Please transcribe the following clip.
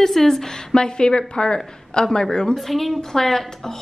This is my favorite part of my room. This hanging plant